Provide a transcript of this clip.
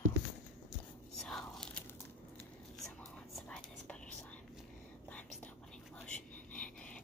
So, someone wants to buy this butter slime, but I'm still putting lotion in it.